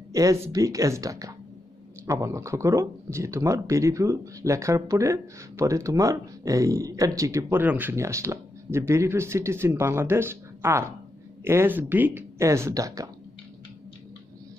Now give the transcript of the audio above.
As big as Dhaka. আবার লক্ষ্য করো যে তোমার ভেরি ফিউ লেখার পরে পরে তোমার এই অ্যাডজেক্টিভ পরের অংশ নিয়ে আসলাম যে very few cities in Bangladesh are as big as Dhaka.